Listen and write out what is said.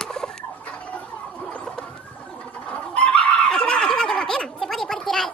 Aqui o galho quebrou a pena, você pode tirar.